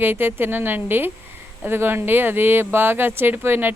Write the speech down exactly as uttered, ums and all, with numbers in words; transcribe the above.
అయితే తిననండి. అదిగోండి, అది బాగా చెడిపోయినట్టు.